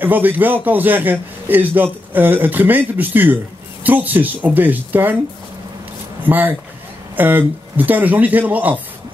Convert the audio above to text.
Wat ik wel kan zeggen is dat het gemeentebestuur trots is op deze tuin. Maar de tuin is nog niet helemaal af.